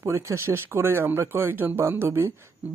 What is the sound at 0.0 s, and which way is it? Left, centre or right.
Speech, right.